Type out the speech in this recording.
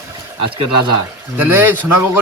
আজকের রাজা। তাহলে সোনাপুকুর।